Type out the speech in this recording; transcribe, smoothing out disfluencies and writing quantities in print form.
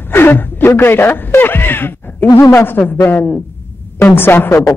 You're greater. You must have been insufferable.